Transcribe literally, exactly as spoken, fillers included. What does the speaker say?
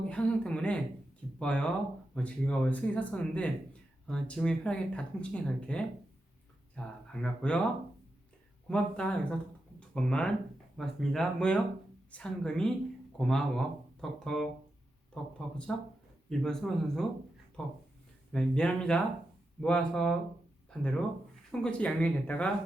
향상 때문에 기뻐요, 뭐 즐거워요 쓰기 썼었는데 어, 지금이 편하게 다 통칭해서 이렇게. 자, 반갑고요. 고맙다. 여기서 톡톡 두 번만. 고맙습니다. 뭐예요? 상금이 고마워. 톡톡 톡톡. 그쵸? 일본 스모 선수 톡. 네, 미안합니다. 모아서 반대로 손끝이 양면이 됐다가.